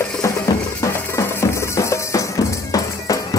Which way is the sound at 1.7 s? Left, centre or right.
Left.